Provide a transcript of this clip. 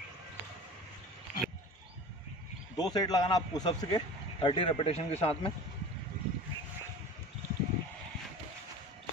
दो सेट लगाना आप पुशअप्स के 30 रेपिटेशन के साथ में।